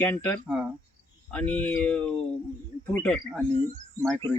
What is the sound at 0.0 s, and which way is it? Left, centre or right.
Speech, centre.